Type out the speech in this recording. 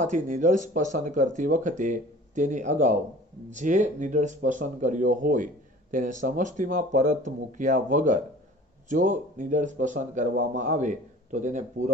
માંથી નિદર્શ પસંદ કરતી વખતે તેની અગાઉ જે નિદર્શ પસંદ કર્યો હોય તેને સમષ્ટિમાં પરત મૂક્યા વગર જો નિદર્શ પસંદ કરવામાં આવે તો તેને પૂરક.